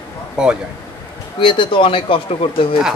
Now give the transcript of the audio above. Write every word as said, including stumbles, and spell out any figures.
পাওয়া যায়। কুয়েতে তো অনেক কষ্ট করতে হয়েছে।